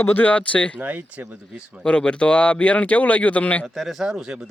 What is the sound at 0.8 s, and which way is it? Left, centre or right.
Speech, right.